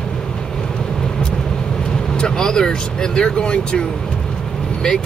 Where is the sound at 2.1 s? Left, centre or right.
Centre.